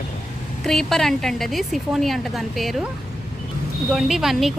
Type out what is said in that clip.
Creeper అంటండి అది, సిఫోని అంట దాని పేరు. గొండి ఇవన్నీ.